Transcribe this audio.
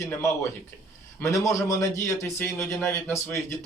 Нема логіки. Ми не можемо надіятися іноді навіть на своїх дітей.